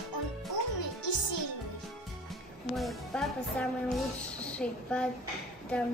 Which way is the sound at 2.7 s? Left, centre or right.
Centre.